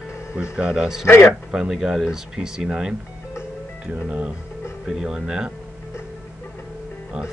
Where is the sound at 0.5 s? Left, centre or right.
Centre.